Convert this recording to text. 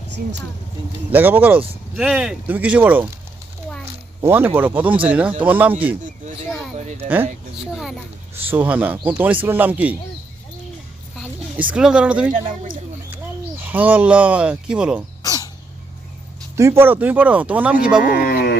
লেখাপড়া করস? তুমি কিসে পড়ো? ওয়ানে পড়ো, প্রথম শ্রেণী না? তোমার নাম কি? হ্যাঁ, সোহানা। কোন তোমার স্কুলের নাম কি? স্কুলের নাম জানো না তুমি? আল্লাহ, কি বলো? তুমি পড়ো, তুমি পড়ো। তোমার নাম কি বাবু?